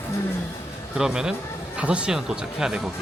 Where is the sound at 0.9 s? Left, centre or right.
Centre.